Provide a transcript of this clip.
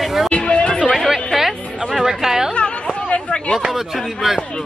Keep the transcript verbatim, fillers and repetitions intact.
So we're here with Chris, I'm here with Kyle. Welcome to Chili Bites, bro.